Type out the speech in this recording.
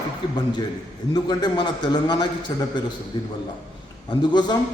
బంద్ చేయండి. ఎందుకంటే మన తెలంగాణకి చెడ్డ పేరు వస్తుంది దీనివల్ల. అందుకోసం.